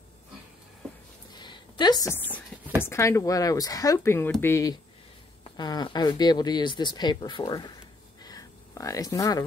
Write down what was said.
This is kind of what I was hoping would be, I would be able to use this paper for. But it's not a